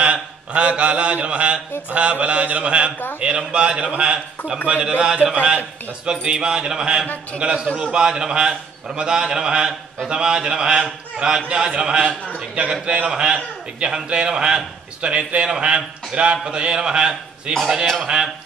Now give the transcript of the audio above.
మహాకాలాయ నమః, మహాబలాయ నమః, హేరంబాయ నమః, లంబజటరాయ నమః, రస్వగ్రీవాయ నమః, మంగళస్వరూపాయ నమః, ప్రమదాయ నమః, ప్రథమాయ నమః, ప్రాజ్ఞాయ నమః, యజ్ఞకర్త్రే నమః, యజ్ఞహంత్రే నమః, విశ్వనేత్రే నమః, విరాట్పతయే నమః, శ్రీపతయే నమః.